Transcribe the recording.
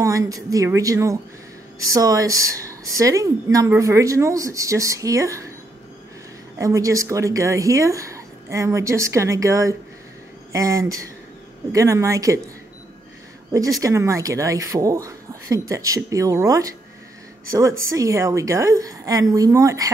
Find the original size setting, number of originals, it's just here, and we just got to go here, and we're just going to go and we're going to make it, we're just going to make it A4. I think that should be all right. So let's see how we go, and we might